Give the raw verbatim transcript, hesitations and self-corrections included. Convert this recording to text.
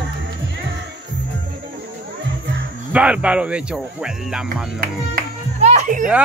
Bárbaro, bicho, fue la mano.